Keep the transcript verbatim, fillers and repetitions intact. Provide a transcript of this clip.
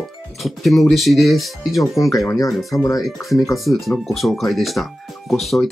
とっても嬉しいです。以上、今回はニャーニョサムライ X メカスーツのご紹介でした。ご視聴いた